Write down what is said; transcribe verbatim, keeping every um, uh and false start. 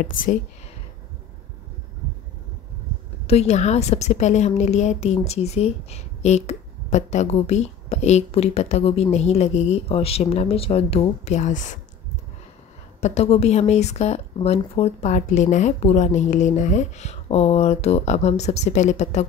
से। तो यहाँ सबसे पहले हमने लिया है तीन चीज़ें, एक पत्ता गोभी, एक पूरी पत्ता गोभी नहीं लगेगी, और शिमला मिर्च और दो प्याज। पत्ता गोभी हमें इसका one fourth part लेना है, पूरा नहीं लेना है। और तो अब हम सबसे पहले पत्ता।